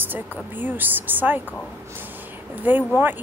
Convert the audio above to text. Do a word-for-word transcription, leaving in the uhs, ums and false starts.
Abuse cycle. They want